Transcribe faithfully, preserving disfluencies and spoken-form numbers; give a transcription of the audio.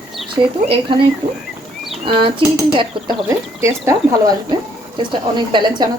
সেহেতু এখানে একটু চিনি কিন্তু অ্যাড করতে হবে, টেস্টটা ভালো আসবে, টেস্টটা অনেক ব্যালেন্স আনা।